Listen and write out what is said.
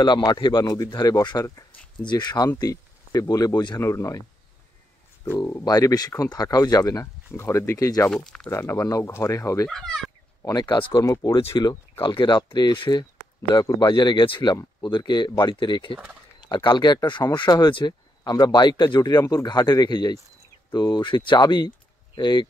মাঠে বা নদীর ধারে বসার যে শান্তি, সে বলে বোঝানোর নয়। তো বাইরে বেশিক্ষণ থাকাও যাবে না, ঘরের দিকেই যাব, রান্নাবান্নাও ঘরে হবে। অনেক কাজকর্ম পড়েছিল। কালকে রাত্রে এসে দয়াপুর বাজারে গেছিলাম ওদেরকে বাড়িতে রেখে। আর কালকে একটা সমস্যা হয়েছে, আমরা বাইকটা জটিরামপুর ঘাটে রেখে যাই, তো সেই চাবি